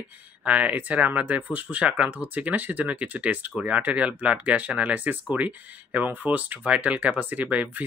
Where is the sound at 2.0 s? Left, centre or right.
Right.